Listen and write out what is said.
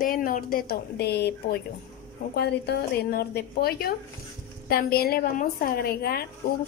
De Knorr de pollo. Un cuadrito de Knorr de pollo. También le vamos a agregar un